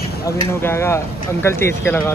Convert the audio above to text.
अभी नो कहेगा अंकल 30 के लगा।